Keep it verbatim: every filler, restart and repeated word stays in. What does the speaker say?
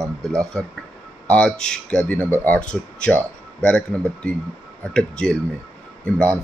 बिलाखिर आज कैदी नंबर आठ सौ चार बैरक नंबर तीन अटक जेल में इमरान।